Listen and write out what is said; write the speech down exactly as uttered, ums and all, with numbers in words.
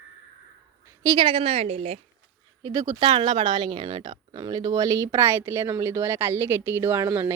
ഈ കിടക്കുന്ന കണ്ടില്ലേ, ഇത് കുത്താനുള്ള പടവലങ്ങയാണ് കേട്ടോ. നമ്മളിതുപോലെ ഈ പ്രായത്തിലെ നമ്മളിതുപോലെ കല്ല് കെട്ടിയിടുവാണെന്നുണ്ടെങ്കിൽ.